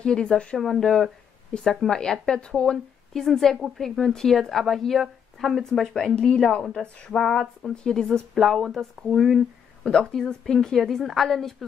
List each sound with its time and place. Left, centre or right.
0.0 s a woman's voice: centre
0.6 s a woman's voice: centre
6.1 s a woman's voice: centre
7.1 s a woman's voice: centre
8.4 s speech: centre
9.8 s a woman's voice: centre